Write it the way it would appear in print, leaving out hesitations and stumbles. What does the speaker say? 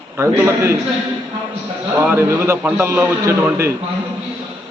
రైతులకి వారి వివిధ పంటల్లో వచ్చేటువంటి.